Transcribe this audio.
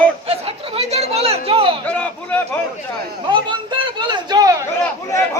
ছাত্র ভাইদের বলে জয়, জোড়া ফুলে ভোট চাই। মা বোনদের বলে জয়। জোড়া ফুলে।